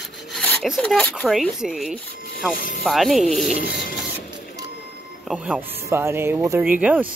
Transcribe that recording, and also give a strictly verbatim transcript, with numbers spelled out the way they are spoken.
Isn't that crazy? How funny. Oh, how funny. Well, there you go.